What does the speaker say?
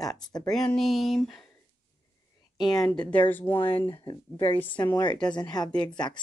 That's the brand name. And there's one very similar. It doesn't have the exact